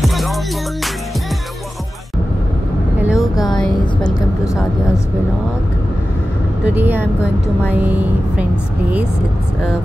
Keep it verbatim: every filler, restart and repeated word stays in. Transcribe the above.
Hello guys, welcome to Sadia's vlog. Today I'm going to my friend's place. It's a